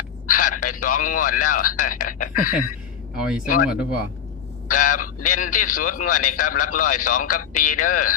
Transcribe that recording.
พลาดไปสองงวดแล้ว เอาอีกสักงวดดูพ่อ ครับ เด่นที่สุดงวดนี้ครับ หลักร้อย 2 กับ 4 เด้อ